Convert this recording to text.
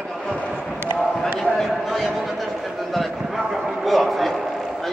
A nie, no ja mogę też, byłem daleko. Było, nie?